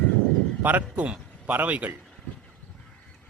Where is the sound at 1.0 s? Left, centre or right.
Right.